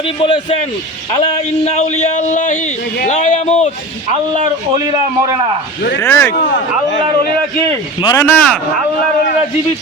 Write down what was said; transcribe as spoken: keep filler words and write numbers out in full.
হাবিব বলেছেন, আলা ইন্না আউলিয়া আল্লাহি লা ইয়ামুত, আল্লাহর ওলিরা মরে না। ঠিক। আল্লাহর ওলিরা কি মরে না। আল্লাহর ওলিরা জীবিত।